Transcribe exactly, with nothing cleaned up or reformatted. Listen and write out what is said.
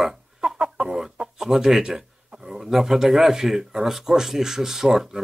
Вот. Смотрите, на фотографии роскошнейший сорт.